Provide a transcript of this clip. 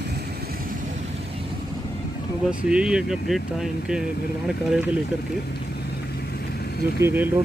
तो बस यही एक अपडेट था इनके निर्माण कार्य को लेकर के, जो कि रेल रोड।